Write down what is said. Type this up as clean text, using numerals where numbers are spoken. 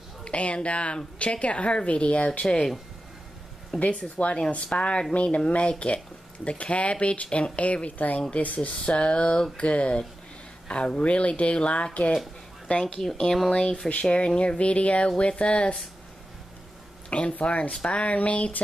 And check out her video too. This is what inspired me to make it. The cabbage and everything. This is so good. I really do like it. Thank you, Emily, for sharing your video with us and for inspiring me to